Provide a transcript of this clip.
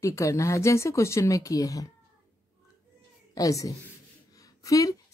टिक करना है, जैसे क्वेश्चन में किए हैं ऐसे। फिर।